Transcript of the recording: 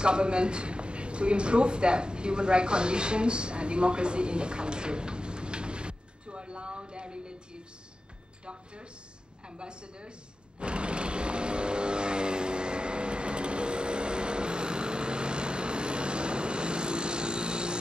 Government to improve the human rights conditions and democracy in the country, to allow their relatives, doctors, ambassadors.